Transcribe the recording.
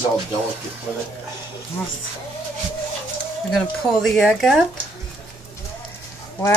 All delicate with it. We're going to pull the egg up. Wow.